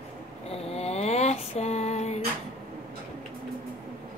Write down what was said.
Listen.